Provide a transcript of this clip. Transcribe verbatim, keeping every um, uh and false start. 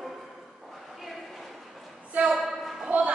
Here. So, hold on.